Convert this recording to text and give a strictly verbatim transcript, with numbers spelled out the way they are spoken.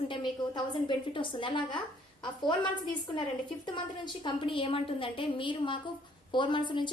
మీకు thousand benefit వస్తుంది. అలాగా ఆ ఫోర్ మంత్స్ తీసుకున్నారండి. ఫిఫ్త్ మంత్ నుంచి కంపెనీ ఏమంటుందంటే, మీరు మాకు ఫోర్ మంత్స్ నుంచి.